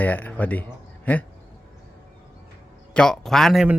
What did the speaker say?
อะพอดีฮะ เจาะควานให้มัน